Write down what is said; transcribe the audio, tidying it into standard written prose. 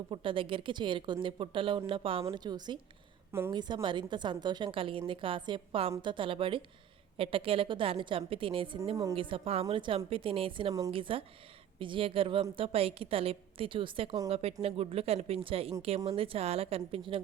పుట్ట దగ్గరికి చేరుకుంది. పుట్టలో ఉన్న పామును చూసి ముంగిస మరింత సంతోషం కలిగింది. కాసేపు పాముతో తలపడి ఎట్టకేలకు దాన్ని చంపి తినేసింది ముంగిస. పామును చంపి తినేసిన ముంగిస విజయగర్వంతో పైకి తలెత్తి చూస్తే కొంగ పెట్టిన గుడ్లు కనిపించాయి. ఇంకేముంది, చాలా కనిపించిన.